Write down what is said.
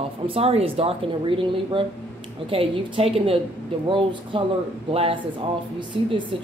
I'm sorry it's dark in the reading, Libra. Okay, you've taken the rose-colored glasses off. You see this